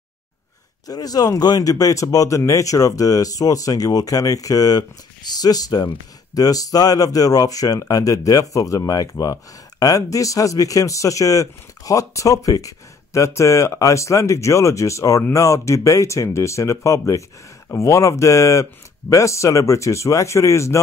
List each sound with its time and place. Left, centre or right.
0.8 s speech: left